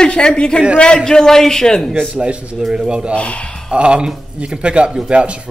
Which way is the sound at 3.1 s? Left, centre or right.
Left.